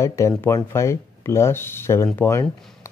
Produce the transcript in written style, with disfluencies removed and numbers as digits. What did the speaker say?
10.5 plus 7.